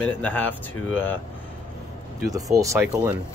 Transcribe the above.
Minute and a half to do the full cycle and